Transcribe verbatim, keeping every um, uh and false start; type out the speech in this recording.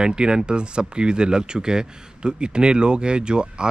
Ninety nine percent सबकी वीज़े लग चुके हैं। तो इतने लोग हैं जो आ।